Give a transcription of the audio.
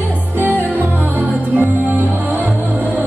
Blestemat, mă.